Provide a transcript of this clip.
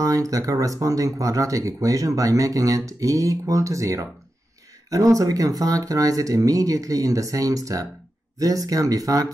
Find the corresponding quadratic equation by making it equal to 0. And also we can factorize it immediately in the same step. This can be factorized.